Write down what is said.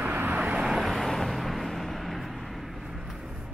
(no speech)